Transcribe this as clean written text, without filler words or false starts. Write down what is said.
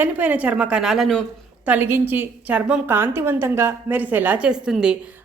చనిపోయిన చర్మ కణాలను తొలగించి చర్మం కాంతివంతంగా మెరిసేలా చేస్తుంది.